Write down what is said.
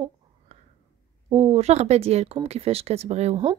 والرغبة ديالكم كيفاش كتبغيوهم.